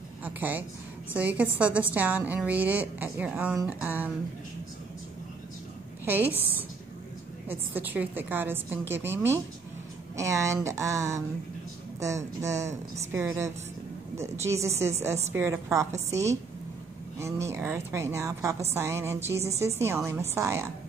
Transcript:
Okay, so you could slow this down and read it at your own pace. It's the truth that God has been giving me. And the spirit of Jesus is a spirit of prophecy in the earth right now, prophesying, and Jesus is the only Messiah.